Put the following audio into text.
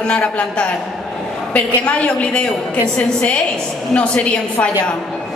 Tornar a plantar, perquè mai oblideu que sense ells no seríem falla.